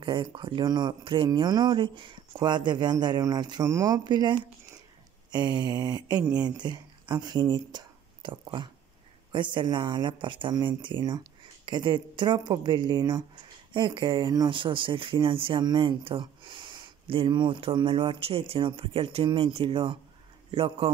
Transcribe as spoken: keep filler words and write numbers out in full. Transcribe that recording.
Ecco gli onor- premi onori, qua deve andare un altro mobile e, e niente, ha finito. Tutto qua. Questo è la, l'appartamentino, che è troppo bellino e che non so se il finanziamento del mutuo me lo accettino, perché altrimenti lo, lo compro.